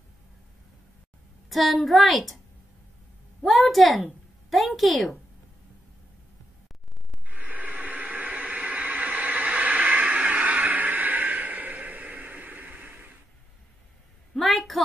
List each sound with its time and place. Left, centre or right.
1.5 s a woman's voice: centre
3.4 s a woman's voice: centre
7.2 s a sound: right
14.3 s a woman's voice: centre